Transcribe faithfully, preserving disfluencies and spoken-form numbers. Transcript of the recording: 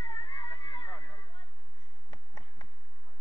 Tässä niin.